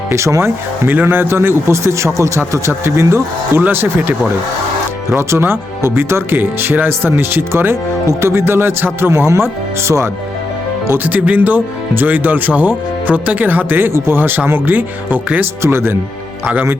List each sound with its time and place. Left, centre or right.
0.1 s speech: right
0.9 s speech: right
3.6 s speech: right
5.1 s speech: right
11.0 s speech: right